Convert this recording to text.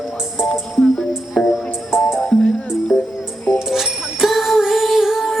The way you